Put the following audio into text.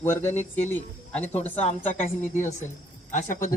वर्गणी केली आणि थोडंसं आमचा काही निधी असेल अशा पद्धती.